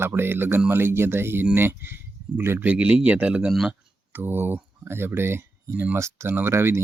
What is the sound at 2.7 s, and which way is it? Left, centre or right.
Speech, centre.